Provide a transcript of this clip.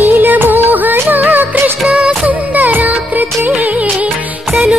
ನೀಲಮೋಹನ Krishna ಸುಂದರಾಕೃತೆ. Tanu.